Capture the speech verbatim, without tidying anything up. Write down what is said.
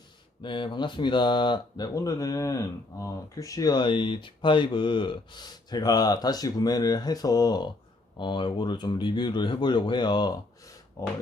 네, 반갑습니다. 네, 오늘은 어, 큐씨아이 티파이브 제가 다시 구매를 해서 어, 요거를 좀 리뷰를 해보려고 해요. 어,